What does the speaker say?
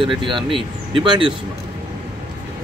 రెడ్డి గారిని డిమాండ్ చేస్తున్నాం.